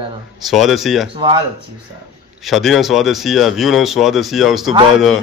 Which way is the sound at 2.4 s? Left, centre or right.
Centre.